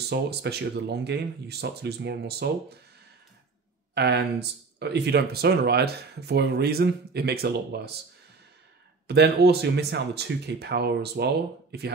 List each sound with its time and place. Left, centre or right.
0.1 s speech: right
3.9 s speech: right
9.0 s speech: right